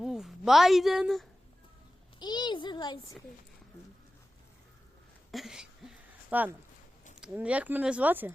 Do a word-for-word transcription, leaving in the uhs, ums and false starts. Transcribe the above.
Був Байден. І Зеленський. Ладно. Як мене звати?